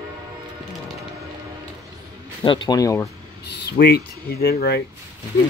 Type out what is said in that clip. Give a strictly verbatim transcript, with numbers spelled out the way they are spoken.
Yep, twenty over. Sweet. He did it right. Mm-hmm.